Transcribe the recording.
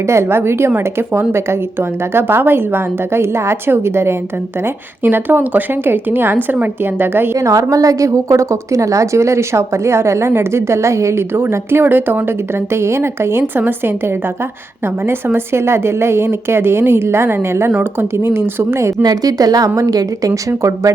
ಅಲ್ವಾ, ವಿಡಿಯೋ ಮಾಡೋಕ್ಕೆ ಫೋನ್ ಬೇಕಾಗಿತ್ತು ಅಂದಾಗ, ಬಾವ ಇಲ್ವಾ ಅಂದಾಗ, ಇಲ್ಲ ಆಚೆ ಹೋಗಿದ್ದಾರೆ ಅಂತಂತಾನೆ. ನಿನ್ನ ಹತ್ರ ಒಂದು ಕ್ವಶನ್ ಕೇಳ್ತೀನಿ, ಆನ್ಸರ್ ಮಾಡ್ತೀಯ ಅಂದಾಗ, ನಾರ್ಮಲ್ ಆಗಿ ಹೂ ಕೊಡೋಕೆ ಹೋಗ್ತೀನಲ್ಲ ಜ್ಯುವೆಲರಿ ಶಾಪಲ್ಲಿ, ಅವರೆಲ್ಲ ನಡೆದಿದ್ದೆಲ್ಲ ಹೇಳಿದ್ರು, ನಕಲಿ ಒಡವೆ ತೊಗೊಂಡೋಗಿದ್ರಂತೆ, ಏನಕ್ಕ ಏನು ಸಮಸ್ಯೆ ಅಂತ ಹೇಳಿದಾಗ, ನಮ್ಮನೆ ಸಮಸ್ಯೆ ಎಲ್ಲ ಅದೆಲ್ಲ ಏನಕ್ಕೆ, ಅದೇನು ಇಲ್ಲ, ನಾನೆಲ್ಲ ನೋಡ್ಕೊತೀನಿ, ನೀನು ಸುಮ್ಮನೆ ನಡೆದಿದ್ದೆಲ್ಲ ಅಮ್ಮನಿಗೆ ಹೇಳಿ ಟೆನ್ಷನ್ ಕೊಡಬೇಡ.